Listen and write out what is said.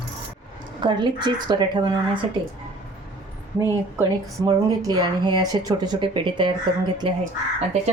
Garlic चीज पराठा बनवण्यासाठी मी कणिक मळून घेतली आणि हे असे छोटे छोटे पेढे तयार करून घेतले आहे आणि त्याच्या.